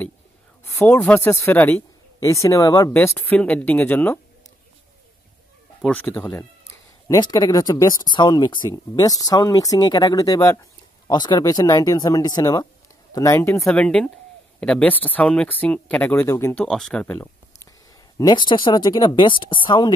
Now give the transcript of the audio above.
Ford versus ফেরারি এই cinema এবার best film এডিটিংয়ের জন্য পুরস্কৃত হলেন। নেক্সট ক্যাটাগরি হচ্ছে best sound mixing. Best sound mixing এই ক্যাটাগরিতে এবার অস্কার পেয়েছেন 1970 সিনেমা। তো 1917 এটা best sound mixing ক্যাটাগরিতেও কিন্তু অস্কার পেল। নেক্সট সেকশন হচ্ছে কিনা বেস্ট সাউন্ড।